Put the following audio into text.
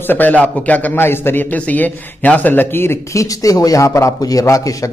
सबसे पहले आपको क्या करना है, इस तरीके से ये यहाँ से लकीर खींचते हुए यहाँ पर आपको ये रा की शक्ल।